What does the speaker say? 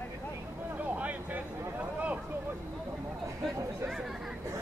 Let's go, high intensity. Let's go.